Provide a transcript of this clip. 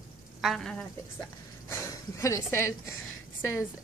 I don't know how to fix that. But it says